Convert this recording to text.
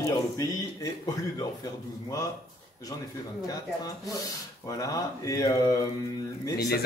Le pays, et au lieu d'en faire 12 mois, j'en ai fait 24. Voilà. Et mais les